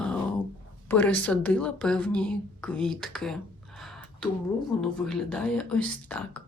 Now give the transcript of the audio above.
Пересадила певні квітки, тому воно виглядає ось так.